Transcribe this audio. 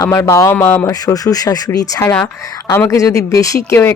আমার বাবা মা, আমার শ্বশুর শাশুড়ি ছাড়া আমাকে যদি বেশি কেউ।